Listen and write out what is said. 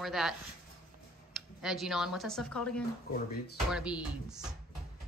More of that edging on. What's that stuff called again? Corner beads. Corner beads.